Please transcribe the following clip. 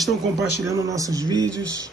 Estão compartilhando nossos vídeos.